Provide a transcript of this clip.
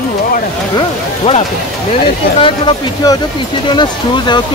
What happened? मैंने इसको कहा थोड़ा पीछे हो जाओ, पीछे जो है ना शूज है उसको।